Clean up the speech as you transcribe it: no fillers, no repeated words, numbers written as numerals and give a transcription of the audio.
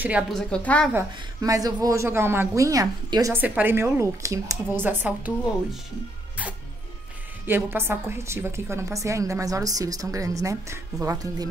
Tirei a blusa que eu tava, mas eu vou jogar uma aguinha e eu já separei meu look. Eu vou usar salto hoje. E aí eu vou passar o corretivo aqui, que eu não passei ainda, mas olha os cílios tão grandes, né? Eu vou lá atender.